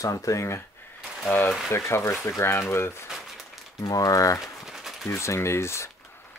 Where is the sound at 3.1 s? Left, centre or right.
Centre.